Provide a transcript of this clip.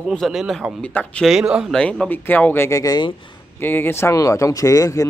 Cũng dẫn đến hỏng bị tắc chế nữa. Đấy, nó bị keo cái xăng ở trong chế khiến.